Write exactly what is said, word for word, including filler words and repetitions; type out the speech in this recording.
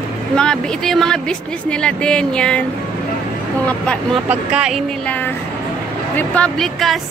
Mga, ito yung mga business nila din, yan. Mga, pa, mga pagkain nila. Republica.